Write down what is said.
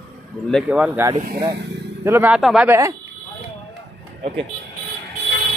बुल्ले के बाद गाड़ी पूरा। चलो मैं आता हूँ, bye bye. Okay.